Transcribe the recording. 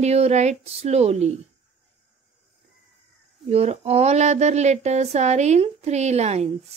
You write slowly. Your all other letters are in three lines.